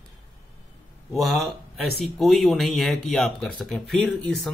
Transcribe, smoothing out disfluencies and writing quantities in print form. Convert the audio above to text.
वह ऐसी कोई वो नहीं है कि आप कर सकें। फिर इस।